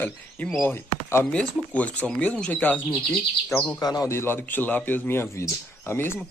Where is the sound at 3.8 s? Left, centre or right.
Left.